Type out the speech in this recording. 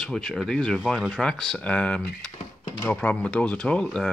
Which are these are vinyl tracks. No problem with those at all.